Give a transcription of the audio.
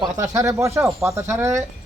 পাতা সারে বসাও, পাতা সারে।